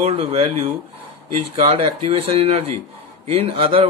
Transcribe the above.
Value is called activation energy. In other